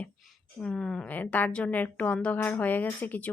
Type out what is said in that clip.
তার জন্য একটু অন্ধকার হয়ে গেছে কিছু।